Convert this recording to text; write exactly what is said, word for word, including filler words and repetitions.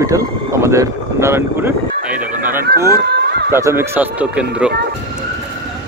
Hospital আমাদের নারায়ণপুরে। এই দেখো নারায়ণপুর প্রাথমিক স্বাস্থ্য কেন্দ্র।